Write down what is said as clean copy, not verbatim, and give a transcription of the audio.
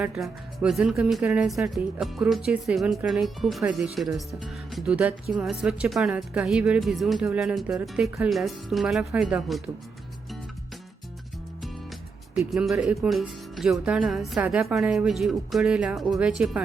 18. वजन कमी करण्यासाठी अक्रोडचे सेवन करणे खूप फायदेशीर असतं. दुधात किंवा स्वच्छ पाण्यात काही वेळ भिजवून ठेवल्यानंतर ते खाल्ल्यास तुम्हाला फायदा होतो. टीप नंबर 19. जेवताना साध्या पाण्याऐवजी उकळलेल्या ओव्याचे पाणी.